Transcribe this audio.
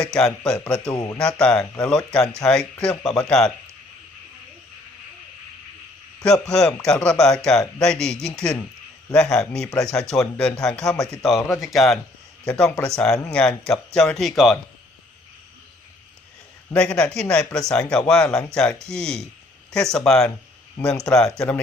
การเปิดประตูหน้าต่างและลดการใช้เครื่องปรับอากาศ เพื่อเพิ่มการระบายอากาศได้ดียิ่งขึ้น และหากมีประชาชนเดินทางเข้ามาติดต่อราชการ จะต้องประสานงานกับเจ้าหน้าที่ก่อน ในขณะที่นายประสานกล่าวว่าหลังจากที่เทศบาลเมืองตราดจะดำเนิน